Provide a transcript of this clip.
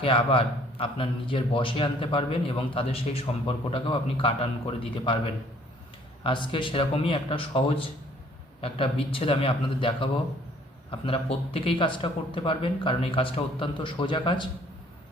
আবার আপনার নিজের বশে আনতে পারবেন এবং তাদের সেই সম্পর্কটাকেও আপনি কাটান করে দিতে পারবেন। আজকে সেরকমই একটা সহজ একটা বিচ্ছেদ আমি আপনাদের দেখাবো। আপনারা প্রত্যেকেই কাজটা করতে পারবেন, কারণ এই কাজটা অত্যন্ত সোজা কাজ।